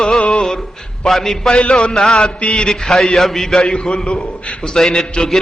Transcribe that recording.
পানি পাইল না, তীর খাইয়া বিদায় হলো। হুসাইনের চোখের।